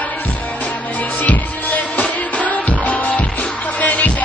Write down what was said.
How many tears you let hit the floor? How many?